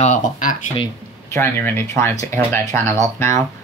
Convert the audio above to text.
Are actually genuinely trying to kill their channel off now.